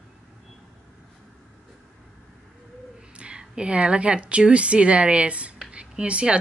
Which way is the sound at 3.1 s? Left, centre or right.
Right.